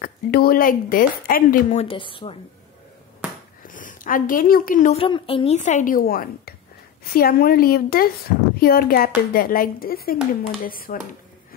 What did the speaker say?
Do like this and remove this one. Again, you can do from any side you want. See, I'm going to leave this. Here gap is there like this and remove this one.